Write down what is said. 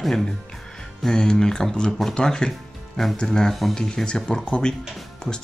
En el campus de Puerto Ángel. Ante la contingencia por COVID, pues.